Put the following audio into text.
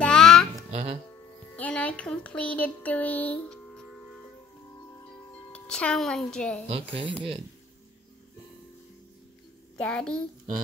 That. And I completed 3 challenges. Okay, good. Daddy?